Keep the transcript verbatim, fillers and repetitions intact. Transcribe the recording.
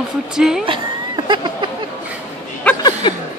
Footing.